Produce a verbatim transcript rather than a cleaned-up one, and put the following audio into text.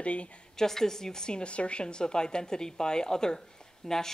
Just as you've seen assertions of identity by other national.